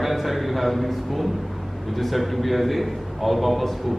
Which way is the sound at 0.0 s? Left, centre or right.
Centre.